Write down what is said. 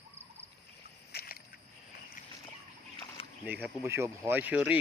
นี่ครับคุณผู้ชมหอยเชอรี่